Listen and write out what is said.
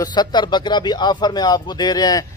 70 बकरा भी ऑफर में आपको दे रहे हैं।